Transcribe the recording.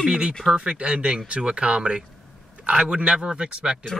Be the perfect ending to a comedy. I would never have expected it.